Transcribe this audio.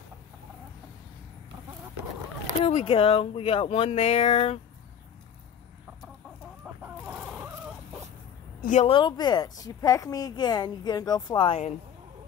Here we go. We got one there. You little bitch. You peck me again, you're gonna go flying.